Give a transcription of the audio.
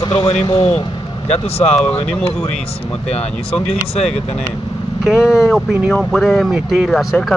Nosotros venimos, ya tú sabes, venimos durísimo este año y son 16 que tenemos. ¿Qué opinión puede emitir acerca